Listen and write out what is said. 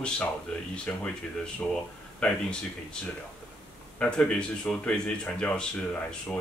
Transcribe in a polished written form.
不少的医生会觉得说，癞病是可以治疗的。那特别是说对这些传教士来说。